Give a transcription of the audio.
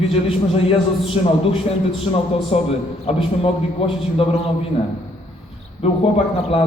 Wiedzieliśmy, że Jezus trzymał, Duch Święty trzymał te osoby, abyśmy mogli głosić im dobrą nowinę. Był chłopak na plaży.